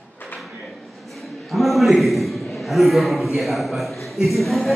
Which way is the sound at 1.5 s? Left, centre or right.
Centre.